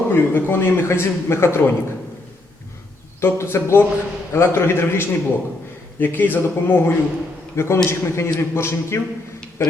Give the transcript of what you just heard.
Виконує механізм мехатронік. Тобто це блок, електрогідравлічний блок, який за допомогою виконуючих механізмів поршеньків.